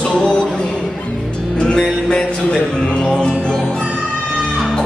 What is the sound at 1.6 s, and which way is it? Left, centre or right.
Music, left.